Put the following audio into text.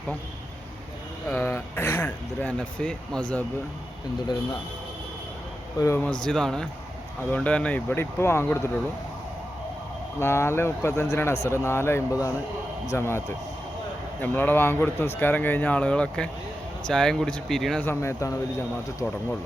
അപ്പം ഇതൊരു ഹനഫി മസ്ഹബ് പിന്തുടരുന്ന ഒരു മസ്ജിദാണ്. അതുകൊണ്ട് തന്നെ ഇവിടെ ഇപ്പോൾ വാങ്ങി കൊടുത്തിട്ടുള്ളൂ. 4:35-നാണ് അസർ, 4:50 ജമാഅത്ത്. നമ്മളവിടെ വാങ്ങി കൊടുത്ത് നിസ്കാരം കഴിഞ്ഞ ആളുകളൊക്കെ ചായം കുടിച്ച് പിരിയണ സമയത്താണ് വലിയ ജമാഅത്ത് തുടങ്ങുള്ളൂ.